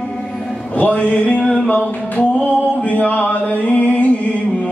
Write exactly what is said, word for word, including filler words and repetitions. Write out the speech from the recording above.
غير المغضوب عليهم.